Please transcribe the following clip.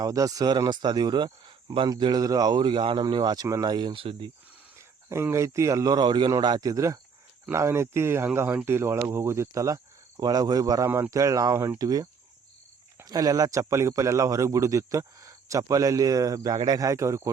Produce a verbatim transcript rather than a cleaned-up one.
ಯಾವುದೋ ಸರ್ ಅನ್ನಿಸ್ತದ ಇವರು ಬಂದು ತಿಳಿದ್ರು ಅವ್ರಿಗೆ ಆ ನಮ್ನಿ ವಾಚ್ಮ್ಯಾನ ಏನು ಸುದ್ದಿ ಹಿಂಗೈತಿ. ಎಲ್ಲರೂ ಅವ್ರಿಗೆ ನೋಡಾತಿದ್ರು. ನಾವೇನೈತಿ ಹಂಗೆ ಹೊಂಟಿ ಇಲ್ಲಿ ಒಳಗೆ ಹೋಗೋದಿತ್ತಲ್ಲ, ಒಳಗೆ ಹೋಗಿ ಬರಮ ಅಂತೇಳಿ ನಾವು ಹೊಂಟಿವಿ. ಅಲ್ಲೆಲ್ಲ ಚಪ್ಪಲ್ ಗಿಪ್ಪಲ್ ಎಲ್ಲ ಹೊರಗೆ ಬಿಡೋದಿತ್ತು. ಚಪ್ಪಲಲ್ಲಿ ಬ್ಯಾಗಡ್ಯಾಗ ಹಾಕಿ ಅವ್ರಿಗೆ.